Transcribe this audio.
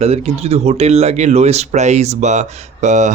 আপনাদের কিন্তু যদি হোটেল লাগে লোয়েস্ট প্রাইস বা।